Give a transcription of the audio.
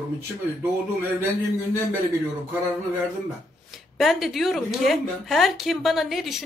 İçimi doğduğum, evlendiğim günden beri biliyorum. Kararını verdim ben. Ben de diyorum ki Biliyorum ben. Her kim bana ne